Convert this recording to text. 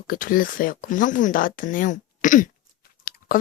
이렇게 돌렸어요. 그럼 상품이 나왔잖아요. 그럼.